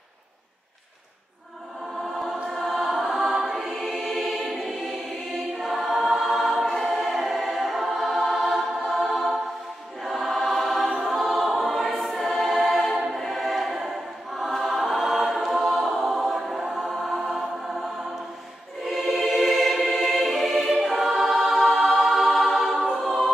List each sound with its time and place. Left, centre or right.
2.1 s choir: centre
13.1 s music: centre
14.3 s choir: centre
18.9 s music: centre
20.8 s choir: centre